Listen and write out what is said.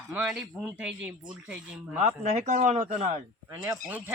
મારી ભૂલ થઈ ગઈ, ભૂલ થઈ ગઈ. માફ નહીં કરવાનો તને આજ. અને ભૂલ.